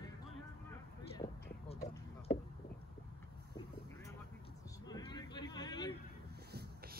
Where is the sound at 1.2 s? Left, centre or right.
Centre.